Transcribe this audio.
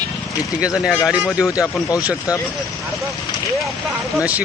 हे तिघेजण या गाडीमध्ये होते, आपण पाहू शकता. नशीब.